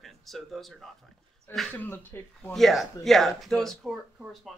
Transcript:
So those are not fine. I assume the taped one. Yeah, those correspond.